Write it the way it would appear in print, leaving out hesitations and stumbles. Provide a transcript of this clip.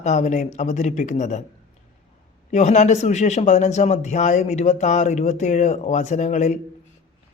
അവനെ അവതരിപ്പിക്കുന്നത്. യോഹന്നാന്റെ സുവിശേഷം 15-ാം അധ്യായം 26, 27 വചനങ്ങളിൽ.